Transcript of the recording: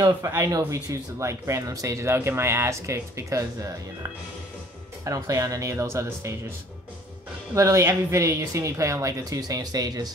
I know if we choose like random stages, I'll get my ass kicked because you know, I don't play on any of those other stages. Literally every video you see me play on like the two same stages.